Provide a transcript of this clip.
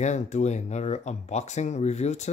Again, doing another unboxing review today.